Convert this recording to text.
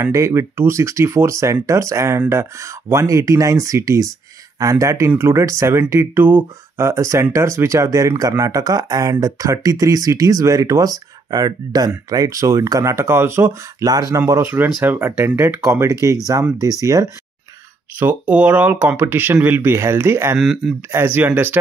Sunday with 264 centers and 189 cities, and that included 72 centers which are there in Karnataka and 33 cities where it was done, right? So in Karnataka also, large number of students have attended COMEDK exam this year. So overall competition will be healthy, and as you understand,